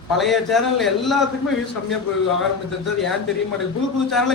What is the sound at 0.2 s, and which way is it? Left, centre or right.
A man's voice, centre.